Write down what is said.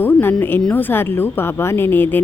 నన్ను ఎన్నోసార్లు బాబా నేను ఏదైనా.